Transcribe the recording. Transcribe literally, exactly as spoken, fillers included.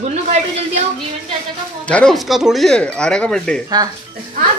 गुन्नू बैठो जल्दी आओ। जीवन चाचा का फोन। अरे उसका थोड़ी है, आर्या का बर्थडे। हाँ।